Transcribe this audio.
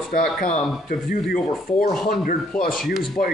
.com to view the over 400 plus used bikes.